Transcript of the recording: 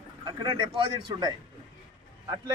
అక్కడ డిపాజిట్స్ ఉన్నాయి. అట్లే.